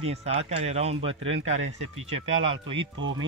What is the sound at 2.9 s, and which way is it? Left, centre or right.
Speech, right.